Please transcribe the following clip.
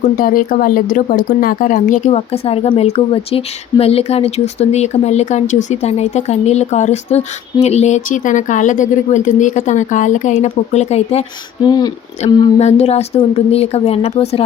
పడుకుంటారు. ఇక వాళ్ళిద్దరూ పడుకున్నాక రమ్యకి ఒక్కసారిగా మెలకువ వచ్చి మల్లికాని చూస్తుంది. ఇక మల్లికాని చూసి తనైతే కన్నీళ్లు కారుస్తూ లేచి తన కాళ్ళ దగ్గరికి వెళ్తుంది. ఇక తన కాళ్ళకైన పొక్కులకైతే మందు రాస్తూ ఉంటుంది. ఇక వెన్నపూస.